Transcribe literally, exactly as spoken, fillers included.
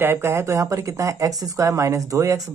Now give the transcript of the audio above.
Type का है। तो यहाँ पर कितना है x square minus दो एक्स।